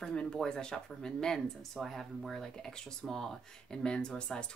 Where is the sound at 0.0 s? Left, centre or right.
Centre.